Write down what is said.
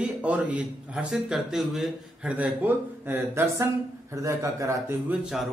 और ये हर्षित करते हुए हृदय को दर्शन हृदय का कराते हुए चारों।